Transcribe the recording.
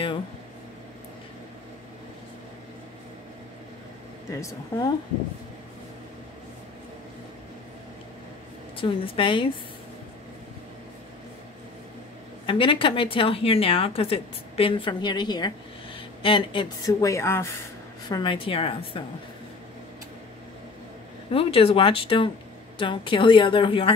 There's a hole. Two in the space. I'm gonna cut my tail here now because it's been from here to here and it's way off from my tiara. So ooh, just watch, don't kill the other yarn.